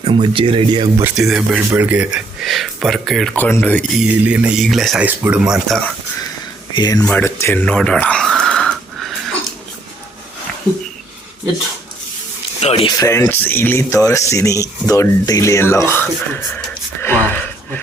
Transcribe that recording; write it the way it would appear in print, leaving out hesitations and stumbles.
ನಮ್ಮ ಅಜ್ಜಿ ರೆಡಿಯಾಗಿ ಬರ್ತಿದೆ ಬೆಳಗ್ಗೆ ಪರ್ಕೆ ಇಟ್ಕೊಂಡು. ಈ ಇಲಿನ ಈಗಲೇ ಸಾಯಿಸ್ಬಿಡುಮ ಅಂತ. ಏನು ಮಾಡುತ್ತೆ ನೋಡೋಣ. ನೋಡಿ ಫ್ರೆಂಡ್ಸ್, ಇಲಿ ತೋರಿಸ್ತೀನಿ, ದೊಡ್ಡ ಇಲಿ ಎಲ್ಲ.